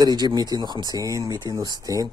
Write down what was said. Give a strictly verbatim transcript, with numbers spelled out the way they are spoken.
يجيب ميتين وخمسين، ميتين وستين.